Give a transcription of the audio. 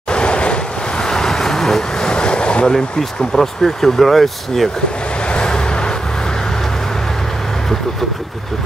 На Олимпийском проспекте убирают снег.